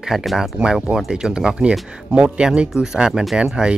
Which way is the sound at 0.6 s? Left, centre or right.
Centre.